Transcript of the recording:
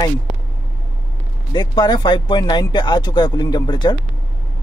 देख पा रहे हैं 5.9 पे आ चुका है कूलिंग टेम्परेचर।